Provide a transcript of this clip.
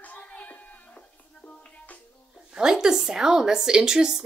I like the sound. That's interesting.